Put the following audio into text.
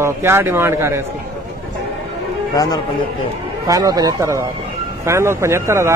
क्या डिमांड कर रहे हैं इसकी? Final 75। Final 75,000। Final 75,000।